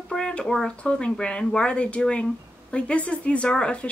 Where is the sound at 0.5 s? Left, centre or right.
Centre.